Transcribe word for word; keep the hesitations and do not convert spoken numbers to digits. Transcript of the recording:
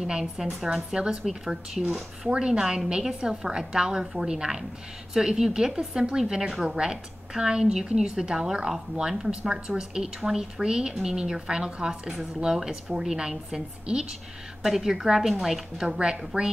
Nine cents. They're on sale this week for two forty-nine, mega sale for a dollar forty-nine. So if you get the Simply Vinaigrette kind, you can use the dollar off one from Smart Source eight twenty-three, meaning your final cost is as low as forty-nine cents each. But if you're grabbing like the red